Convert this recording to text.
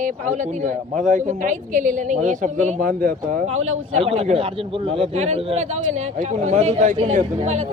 पावलं ऐकून घ्या. माझं ऐकून तुम्ही काहीच केलेलं नाही. माझ्या शब्दाला मान द्या आता. पावलं उचला. ऐकून घ्या. मला कारण पुढे जाऊया ना. ऐकून, माझं तर ऐकून घ्या तुम्ही. तुम्हाला.